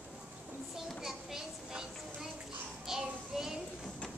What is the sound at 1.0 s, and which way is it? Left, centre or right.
Children playing, centre.